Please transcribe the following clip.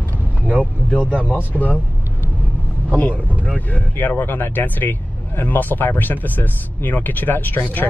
Nope. Build that muscle though. I'm gonna look real good. You got to work on that density and muscle fiber synthesis. You know, get you that strength training.